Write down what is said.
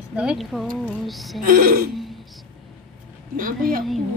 With roses. Naabaya ko.